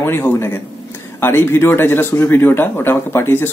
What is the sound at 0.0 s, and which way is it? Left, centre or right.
Speech, left.